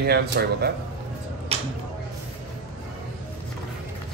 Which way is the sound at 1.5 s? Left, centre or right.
Centre.